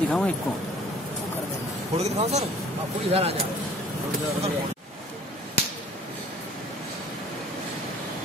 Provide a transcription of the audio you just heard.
दिखाऊं एक को? फोड़ के दिखाऊं सर? आपको इधर आ जाओ।